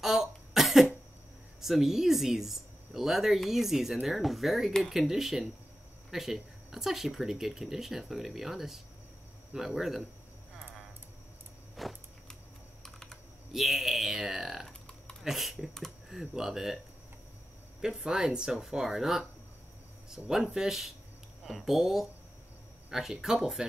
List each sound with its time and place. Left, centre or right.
0.0 s cough: centre
1.6 s speech: centre
11.8 s walk: centre
12.8 s typing: centre
13.5 s speech: centre
14.7 s typing: centre
15.2 s speech: centre
17.8 s speech: centre
20.2 s speech: left
20.5 s speech: centre